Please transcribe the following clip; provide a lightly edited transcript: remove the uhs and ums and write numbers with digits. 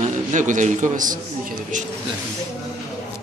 نقول ذلك بس كذا بشي.